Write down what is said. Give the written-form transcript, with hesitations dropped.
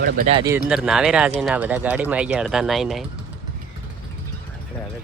આપણે બધા હજી અંદર નાવે રહ્યા છે ને આ બધા ગાડીમાં આવી ગયા અડધા નાઈ નાઈ. આપણે હવે.